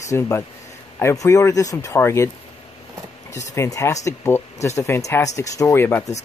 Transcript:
Soon, but I pre-ordered this from Target. Just a fantastic book, just a fantastic story about this.